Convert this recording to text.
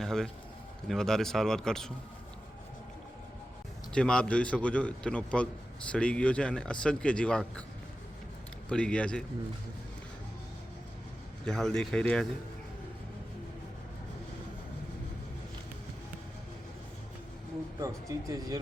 હવે તેની વધારે સારવાર કરશું. જેમાં આપ જોઈ શકો છો, તેનો પગ સડી ગયો છે અને અસંખ્ય જીવાક પડી ગયા છે, જે હાલ દેખાઈ રહ્યા છે.